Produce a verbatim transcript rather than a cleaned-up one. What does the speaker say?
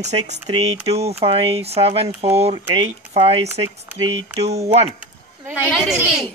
Six three two five seven four eight five six three two one. Ninety-three.